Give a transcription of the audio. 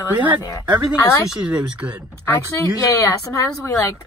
We had everything at sushi today was good. Actually, yeah. Sometimes we like.